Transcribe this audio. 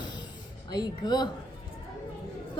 आई ग.